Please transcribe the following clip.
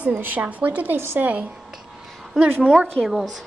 In the shaft, what did they say? There's more cables.